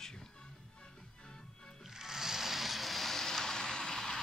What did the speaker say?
You.